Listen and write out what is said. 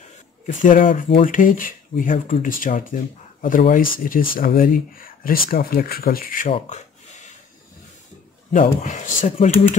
If there are voltage, we have to discharge them, otherwise it is a very risk of electrical shock. Now set multimeter.